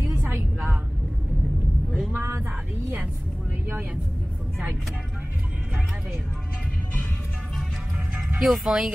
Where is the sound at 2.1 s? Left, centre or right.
Right.